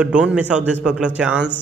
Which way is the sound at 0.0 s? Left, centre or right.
Centre.